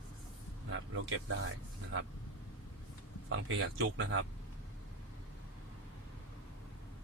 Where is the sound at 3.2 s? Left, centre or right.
Right.